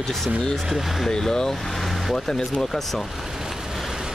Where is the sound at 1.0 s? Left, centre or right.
Centre.